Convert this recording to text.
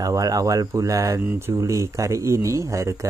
Awal-awal bulan Juli kali ini harga